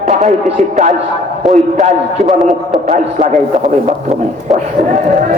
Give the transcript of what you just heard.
পাঠাইতেছি tiles, ওই tiles জীবাণুমুক্ত tiles লাগাইতে হবে বাথরুমে, ওয়াশরুমে।